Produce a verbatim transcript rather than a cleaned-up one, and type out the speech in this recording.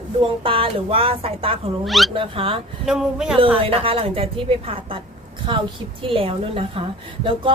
ดวงตาหรือว่าสายตาของน้องมุกนะคะ น้องมุกไม่อยาก เลยนะคะ หลังจากที่ไปผ่าตัดข่าวคลิปที่แล้วนั่นนะคะ แล้วก็